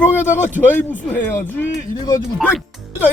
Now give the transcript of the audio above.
에다가 드라이브스 해야지 이래가지고.